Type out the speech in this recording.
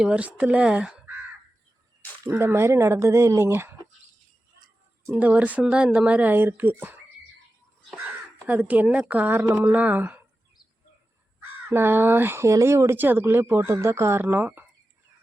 வருஷத்தில் இந்த மாதிரி நடந்ததே இல்லைங்க. இந்த வருஷம்தான் இந்த மாதிரி ஆயிருக்கு. அதுக்கு என்ன காரணம்னா, நான் இலைய ஒடித்து அதுக்குள்ளே போட்டது தான் காரணம்.